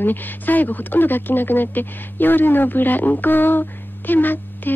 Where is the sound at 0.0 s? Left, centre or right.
Left.